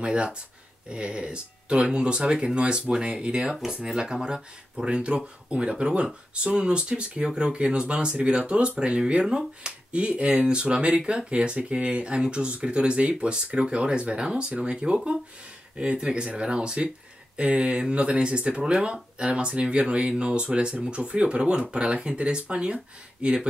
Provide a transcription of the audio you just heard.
Humedad. Todo el mundo sabe que no es buena idea pues tener la cámara por dentro húmeda. Pero bueno, son unos tips que yo creo que nos van a servir a todos para el invierno. Y en Sudamérica, que ya sé que hay muchos suscriptores de ahí, pues creo que ahora es verano, si no me equivoco. Tiene que ser verano, sí. No tenéis este problema. Además, el invierno ahí no suele ser mucho frío, pero bueno, para la gente de España y de